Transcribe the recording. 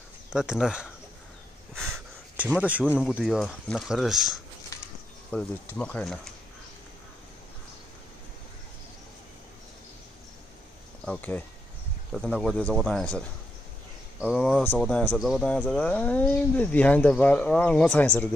ད་དེ་འདྲ། དྲི་མ་ད་ཞེ་པོ་སྣུམ་པོ་འདུག་ཡ། ན་ག་རེ་རེད། ཁོ་ལ་དེ་དྲི་མ་ཁ་ཡིན་ན། ཨོ་ཁེ། ད་དེ་འདྲ་ཁོ་དེ་བཙོག་པ་བཏང་ཡིན་ཟེར། ཨོ་བཙོག་པ་བཏང་ཡིན་ཟེར། བཙོག་པ་བཏང་ཡིན་ཟེར། Behind the bar. ངོ་ཚ་ཡིན་ཟེར།